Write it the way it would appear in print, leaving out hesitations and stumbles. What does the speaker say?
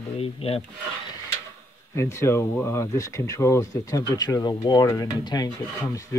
I believe, yeah. And so this controls the temperature of the water in the tank that comes through.